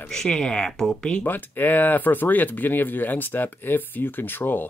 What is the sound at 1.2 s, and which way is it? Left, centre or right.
Speech, left.